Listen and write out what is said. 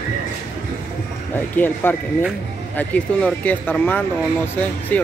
Aquí el parque, miren. Aquí está una orquesta armando, o no sé. Sí,